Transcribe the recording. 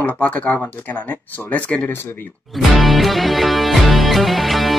உங்களை பார்க்கக்காக வந்திருக்கேன் நான். So let's get this review.